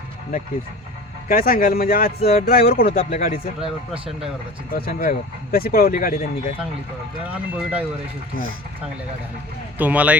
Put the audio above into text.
नक्कीच. काय सांगाल, म्हणजे आज ड्रायव्हर कोण होता आपल्या गाडीचं? Driver Prashant driver. Prashant driver. कशी पळवली गाडी त्यांनी काय? चांगली पळवली, अनुभवी ड्रायव्हर आहे शेवटी. चांगल्या गाड्या आणतात. तुम्हाला.